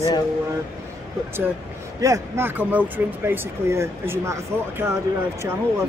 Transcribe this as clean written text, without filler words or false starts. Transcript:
So, yeah, Mark on Motoring's basically, as you might have thought, a car-derived channel.